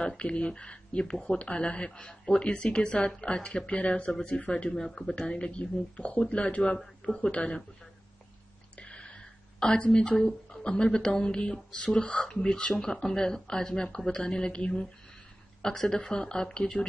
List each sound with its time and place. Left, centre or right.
0.2 s speech: left
4.7 s speech: centre
8.7 s a sound: left
9.8 s speech: left